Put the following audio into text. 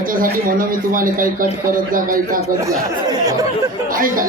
त्याच्यासाठी म्हणून मी तुम्हाला काही कट करत जा, काही टाकत जा. ऐका.